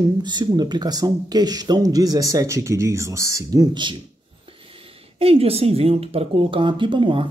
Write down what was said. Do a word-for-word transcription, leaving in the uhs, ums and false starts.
Segunda aplicação, questão dezessete, que diz o seguinte. Em dia sem vento, para colocar uma pipa no ar,